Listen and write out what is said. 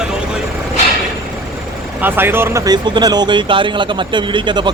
ലോഗോയും ആ സൈഡ് ഡോറിന്റെ ഫേസ്ബുക്കിന്റെ ലോഗോ ഈ കാര്യങ്ങളൊക്കെ മറ്റേ വീഡിയോക്കകത്ത്.